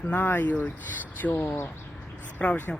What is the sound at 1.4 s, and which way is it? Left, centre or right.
Speech, left.